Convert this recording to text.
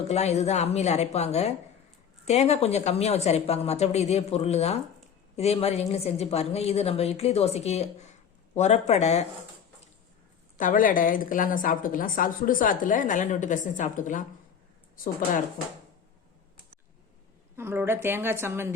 இதுதான் அம்மியில் அரைப்பாங்க. தேங்காய் கொஞ்சம் கம்மியாக வச்சு அரைப்பாங்க. மற்றபடி இதே பொருள் தான். இதே மாதிரி நீங்களும் செஞ்சு பாருங்கள். இது நம்ம இட்லி தோசைக்கு, உரப்படை, தவளடை இதுக்கெல்லாம் நான் சாப்பிட்டுக்கலாம். சுடு சாத்தில் நல்லெண்ணெய் விட்டு பிசைஞ்சு சாப்பிட்டுக்கலாம். சூப்பராக இருக்கும். நம்மளோட தேங்காய் சம்மந்தி.